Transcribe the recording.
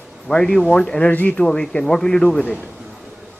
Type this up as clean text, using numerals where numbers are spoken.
Why do you want energy to awaken? What will you do with it?